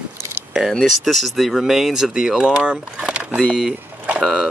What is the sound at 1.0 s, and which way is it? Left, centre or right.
Speech, centre.